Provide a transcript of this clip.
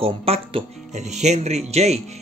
Compacto, el Henry J.